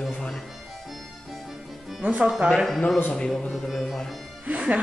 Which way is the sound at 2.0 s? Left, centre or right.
Right.